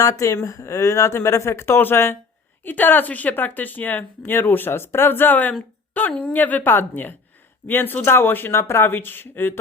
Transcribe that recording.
Na tym reflektorze i teraz już się praktycznie nie rusza. Sprawdzałem, to nie wypadnie. Więc udało się naprawić.